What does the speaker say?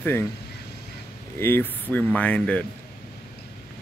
Thing if we minded.